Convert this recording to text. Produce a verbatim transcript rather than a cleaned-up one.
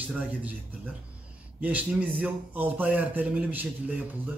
İştirak edecektirler. Geçtiğimiz yıl altı ay ertelemeli bir şekilde yapıldı.